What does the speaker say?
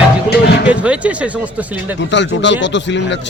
যেগুলো লিকেজ হয়েছে সেই সমস্ত সিলিন্ডার। টোটাল কত সিলিন্ডার?